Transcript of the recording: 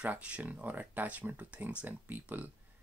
Attraction or attachment to things and people.